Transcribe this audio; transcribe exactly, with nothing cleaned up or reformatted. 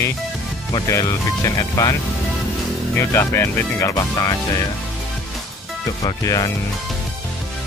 Ini model Vixion Advance. Ini udah P N P, tinggal pasang aja ya. Untuk bagian.